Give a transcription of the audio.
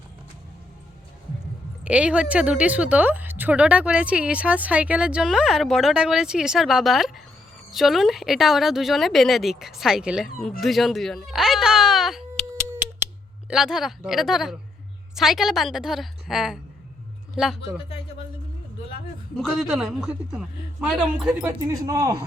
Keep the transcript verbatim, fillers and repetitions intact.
এই হচ্ছে দুটি সুতো, ছোটটা করেছি ঈশার সাইকেলের জন্য আর বড়টা করেছি ঈশার বাবার। চলুন এটা ওরা দুজনে বেঁধে দিক সাইকেলে, দুজন দুজনে। এই তো লা ধরা, এটা ধরা, সাইকেলে বাঁধতে ধরা। হ্যাঁ লা। মুখে দিতে নাই, মুখে দিতে নাই মা, এটা মুখে দিবার জিনিস নয়।